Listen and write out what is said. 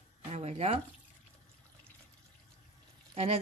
ها voilà. أنا.